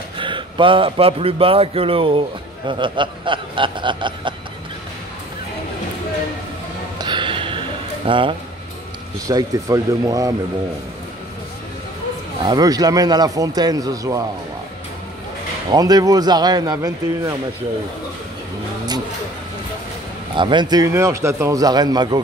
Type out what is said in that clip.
Pas plus bas que le haut. Hein? Je sais que t'es folle de moi, mais bon. Elle veut que je l'amène à la fontaine ce soir. Rendez-vous aux arènes à 21h, ma chérie. À 21h, je t'attends aux arènes, ma coco.